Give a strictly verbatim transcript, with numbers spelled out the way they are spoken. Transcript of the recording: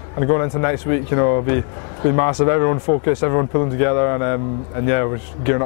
And going into next week, you know, it'll be, be massive. Everyone focused, everyone pulling together, and um, and yeah, we're just gearing up.